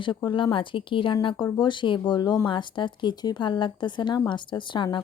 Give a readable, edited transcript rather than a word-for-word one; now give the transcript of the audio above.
করলাম আজকে কি রান্না করব, সে বলল মাছ টাছ কিছুই ভাল লাগতেছে না, মাছ টাছ রান্না।